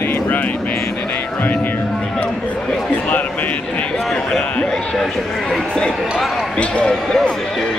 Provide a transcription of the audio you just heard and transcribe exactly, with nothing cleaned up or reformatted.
Ain't right, man. It ain't right here. There's a lot of bad things going on. Rice as a favor, because they're the cereal.